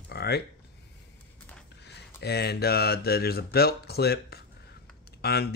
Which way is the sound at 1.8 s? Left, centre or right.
Left.